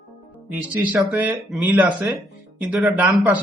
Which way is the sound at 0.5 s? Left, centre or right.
Centre.